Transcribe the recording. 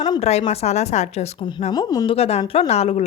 మనం dry masalas add చేసుకుంటున్నాము. ముందుగా దాంట్లో 4